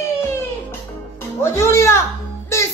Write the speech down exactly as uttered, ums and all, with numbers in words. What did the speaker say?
Ojiwulira.